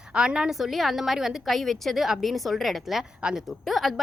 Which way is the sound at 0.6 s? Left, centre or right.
Centre.